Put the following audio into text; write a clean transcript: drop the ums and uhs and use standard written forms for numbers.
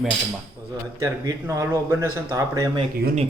મિનિટમાં. તો જો અત્યારે બીટનો હલવો બને છે ને, તો આપણે એમાં એક યુનિક.